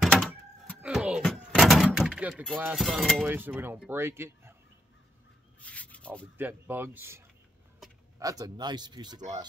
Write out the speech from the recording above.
Oh, get the glass out of the way so we don't break it. All the dead bugs. That's a nice piece of glass.